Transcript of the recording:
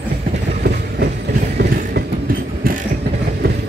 (no speech)